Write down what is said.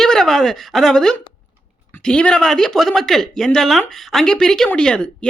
அதாவது தீவிரவாதி பொதுமக்கள் என்றெல்லாம் அங்கே பிரிக்க முடியாது.